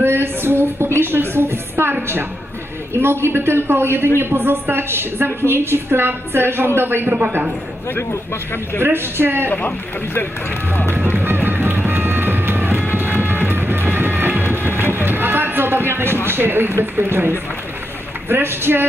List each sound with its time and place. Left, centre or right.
0.0 s music: right
3.0 s speech: right
8.8 s speech: right
9.5 s speech: left
11.1 s music: right
16.3 s speech: right